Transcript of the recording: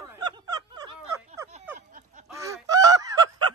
All right. All right.